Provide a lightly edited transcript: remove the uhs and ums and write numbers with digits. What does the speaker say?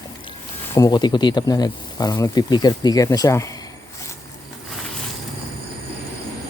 Kumukuti-kutitap na, parang nagpi-flicker-flicker na siya.